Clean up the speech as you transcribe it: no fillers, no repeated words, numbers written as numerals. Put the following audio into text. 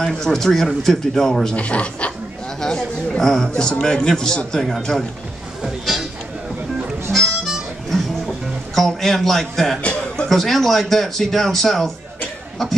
For $350, I think. It's a magnificent thing, I tell you. Called And Like That. Because And Like That, see, down south, up